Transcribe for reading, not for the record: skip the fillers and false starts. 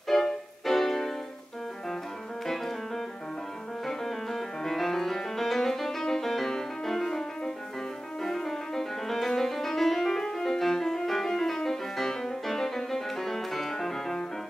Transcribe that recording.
(no speech)